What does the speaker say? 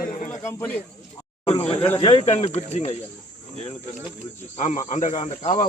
Company. ஏழு கண்ணு பிரிட்ஜுங்க ஐயா. ஆமா, அந்த அந்த காவா.